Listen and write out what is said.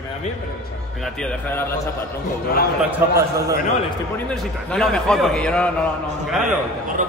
Me da mí, pero no sabe. Venga, tío, deja de dar la chapa, tronco. Que la puta chapa estás dando. Bueno, le estoy poniendo en situación. No, mejor, porque yo no. Claro.